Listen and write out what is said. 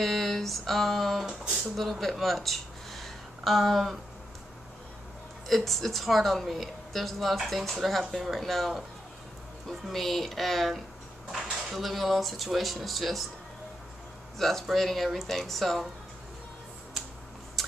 Is it's a little bit much. It's hard on me. There's a lot of things that are happening right now with me, and the living alone situation is just exasperating everything. So.